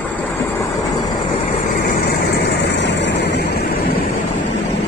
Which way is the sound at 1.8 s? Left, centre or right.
Left.